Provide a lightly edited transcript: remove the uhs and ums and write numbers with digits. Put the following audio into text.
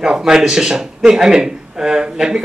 Of my discussion. I mean, let me.